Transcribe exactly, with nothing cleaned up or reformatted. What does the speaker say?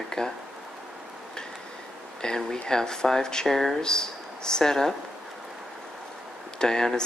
And we have five chairs set up. Diana's.